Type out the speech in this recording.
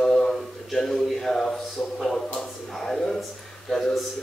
generally have so-called constant islands. That is,